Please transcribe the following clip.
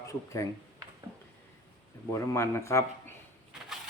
ชุบแข็ง จากบ่อน้ำมันนะครับ